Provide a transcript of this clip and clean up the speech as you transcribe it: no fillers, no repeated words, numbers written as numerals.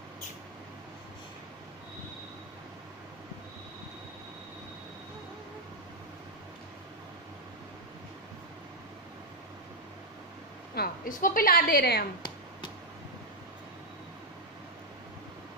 हाँ, इसको पिला दे रहे हैं हम।